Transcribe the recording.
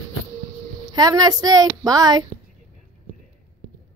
Have a nice day. Bye.